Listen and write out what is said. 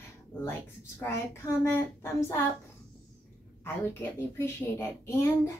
Like, subscribe, comment, thumbs up. I would greatly appreciate it. And